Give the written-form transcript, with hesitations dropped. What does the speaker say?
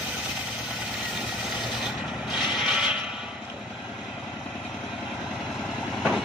(no speech)